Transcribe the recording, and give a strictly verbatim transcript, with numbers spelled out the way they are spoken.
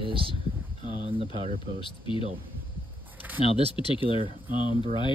Is on the powderpost beetle. Now this particular um, variety.